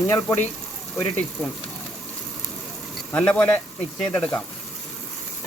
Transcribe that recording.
മഞ്ഞൾപ്പൊടി 1 ടീസ്പൂൺ. നല്ലപോലെ മിക്സ് ചെയ്തെടുക്കാം.